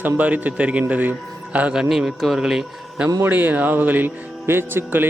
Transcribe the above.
சம்பாதித்து தருகின்றது. ஆக கண்ணியமிக்கவர்களே, நம்முடைய நாவுகளில் பேச்சுக்களை